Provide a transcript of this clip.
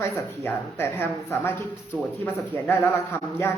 อยเสถียรแต่แพมสามารถคิดสูตรที่มันเสถียรได้แล้วเราทำยาก